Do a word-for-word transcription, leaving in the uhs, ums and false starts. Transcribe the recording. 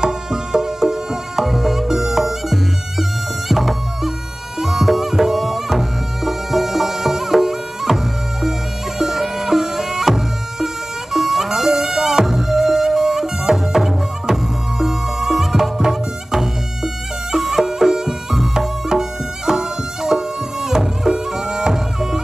Nalikane.